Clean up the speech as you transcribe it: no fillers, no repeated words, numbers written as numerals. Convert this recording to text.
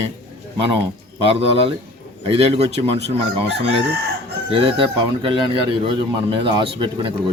మనం పారదోలాలి. 5 ఏళ్ళకి వచ్చే మనుషులు మనకు అవసరం లేదు. ఏదైతే పవన్ కళ్యాణ్ గారు ఈరోజు మన మీద ఆశ పెట్టుకుని ఇక్కడికి.